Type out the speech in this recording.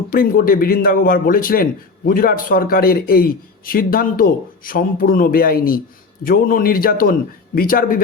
Supreme কোর্টে বৃন্দা গ্রোভার বলেছিলেন, গুজরাট সরকারের এই সিদ্ধান্ত সম্পূর্ণ বেআইনি। যৌন নির্যাতন বিচার।